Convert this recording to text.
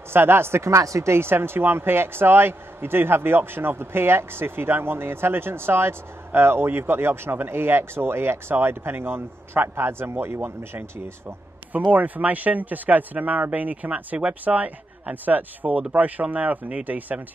So that's the Komatsu D71 PXI. You do have the option of the PX if you don't want the intelligent side, or you've got the option of an EX or EXI depending on trackpads and what you want the machine to use for. For more information, just go to the Marubeni Komatsu website and search for the brochure on there of the new D71.